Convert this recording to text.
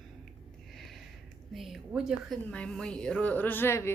Неї одяг, мої рожеві.